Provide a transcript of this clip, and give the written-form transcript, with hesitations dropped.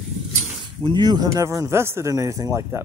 When you have never invested in anything like that.